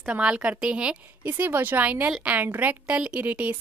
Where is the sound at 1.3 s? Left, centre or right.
Right.